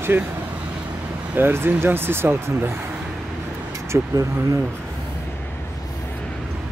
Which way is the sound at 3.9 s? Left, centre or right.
Right.